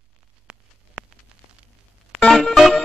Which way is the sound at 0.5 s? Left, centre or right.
Right.